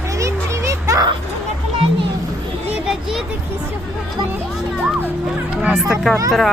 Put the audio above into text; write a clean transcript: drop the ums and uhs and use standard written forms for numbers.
Привіт, привіт! Ми на каналі Ліда Дідик і сьогодні У нас така.